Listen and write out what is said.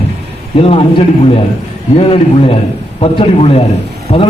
எல்லாம் 5 அடி பிள்ளையார், 7 அடி பிள்ளையார், 10 அடி பிள்ளையார், 15.